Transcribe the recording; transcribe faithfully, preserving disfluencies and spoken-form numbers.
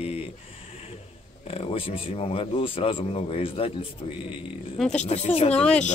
И в восемьдесят седьмом году сразу много издательств и Ну, ты что все знаешь.